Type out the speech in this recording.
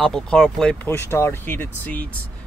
Apple CarPlay, push start, heated seats.